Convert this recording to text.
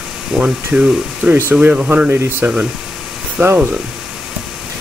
1, 2, 3. So we have 187,000.